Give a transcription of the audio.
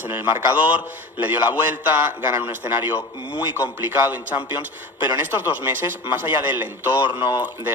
En el marcador, le dio la vuelta, gana en un escenario muy complicado en Champions, pero en estos 2 meses, más allá del entorno, de